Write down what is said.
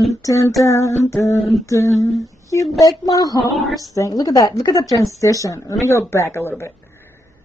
Dun, dun, dun, dun. You make my heart sing. Look at that. Look at the transition. Let me go back a little bit.